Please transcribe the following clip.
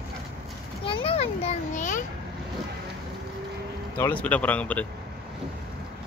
என்ன வந்தாங்க? எவ்வளோ ஸ்பீடாக போகிறாங்க பாரு.